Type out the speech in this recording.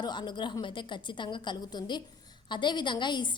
అనుగ్రహం అయితే ఖచ్చితంగా కలుగుతుంది. అదేవిధంగా ఈ